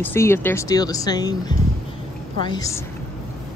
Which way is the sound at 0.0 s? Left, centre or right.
Centre.